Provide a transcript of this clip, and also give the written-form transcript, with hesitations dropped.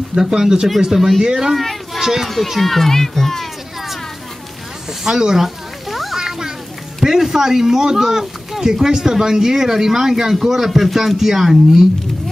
Da quando c'è questa bandiera? 150. Allora, per fare in modo che questa bandiera rimanga ancora per tanti anni,